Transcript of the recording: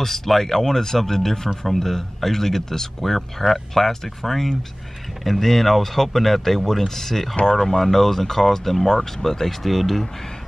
Like, I wanted something different from the, I usually get the square plastic frames, and then I was hoping that they wouldn't sit hard on my nose and cause them marks, but they still do.